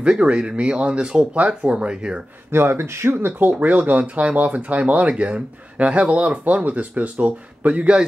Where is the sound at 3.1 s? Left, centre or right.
Right.